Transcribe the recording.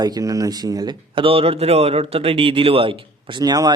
വായിക്കുന്നതെന്ന് വെച്ച് കഴിഞ്ഞാൽ അത് ഓരോരുത്തരും ഓരോരുത്തരുടെ രീതിയിൽ വായിക്കും. പക്ഷെ ഞാൻ.